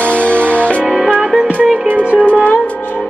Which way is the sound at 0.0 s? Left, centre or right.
Left.